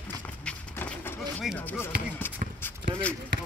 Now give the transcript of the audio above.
Good cleanup. Good cleanup. 10-8.